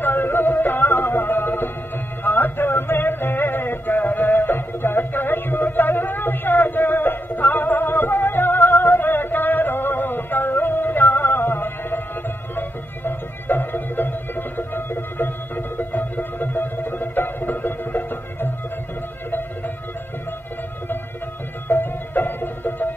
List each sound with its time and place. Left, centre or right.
0.0 s music: left
21.6 s music: left